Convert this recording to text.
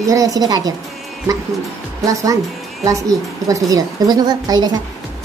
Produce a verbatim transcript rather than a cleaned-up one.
यो र यो सिधै काट्यो, plus one plus e equals to zero। यो बुझ्नुभयो? सजिलै छ।